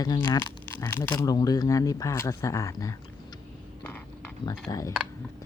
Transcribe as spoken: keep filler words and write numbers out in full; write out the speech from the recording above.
งัดนะไม่ต้องลงเรืองัดนี่ผ้าก็สะอาดนะ มาใส่